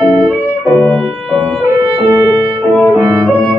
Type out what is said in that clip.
(no speech)